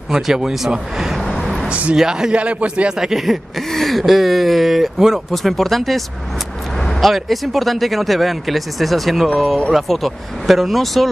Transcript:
Una tía buenísima. No. Sí, ya la he puesto, ya está aquí. Bueno, pues lo importante es... A ver, es importante que no te vean que les estés haciendo la foto, pero no solo.